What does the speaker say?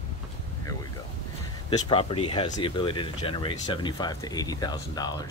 Here we go. This property has the ability to generate $75,000 to $80,000.